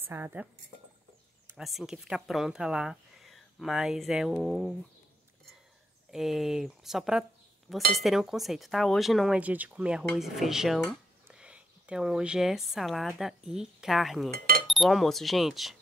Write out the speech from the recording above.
Assada. Assim que fica pronta lá. Mas é só pra vocês terem um conceito, tá? Hoje não é dia de comer arroz e feijão. Então, hoje é salada e carne. Bom almoço, gente!